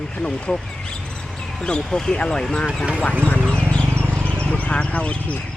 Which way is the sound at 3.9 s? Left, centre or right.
Right.